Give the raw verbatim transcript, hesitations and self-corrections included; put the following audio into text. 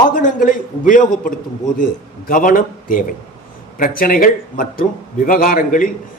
வாகனங்களை உபயோகப்படுத்தும் போது கவனம் தேவை. பிரச்சனைகள் மற்றும் விவகாரங்களில்.